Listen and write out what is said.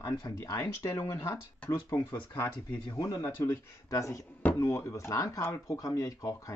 Anfang die Einstellungen hat. Pluspunkt fürs KTP 400 natürlich, dass ich nur übers LAN-Kabel programmiere. Ich brauche kein